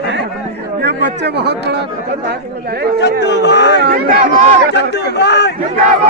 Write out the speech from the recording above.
ये बच्चे बहुत बड़ा। चंदू भाई जिंदाबाद, चंदू भाई।